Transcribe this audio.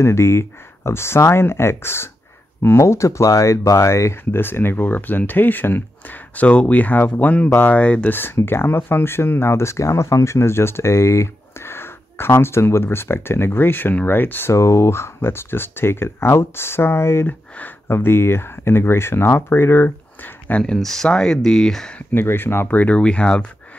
Infinity of sine x multiplied by this integral representation. So we have 1 by this gamma function. Now this gamma function is just a constant with respect to integration, right? So let's just take it outside of the integration operator, and inside the integration operator we have